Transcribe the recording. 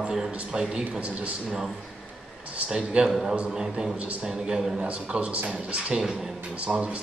There and just play defense and just, stay together. That was the main thing, was just staying together, and that's what Coach was saying, just team. And as long as we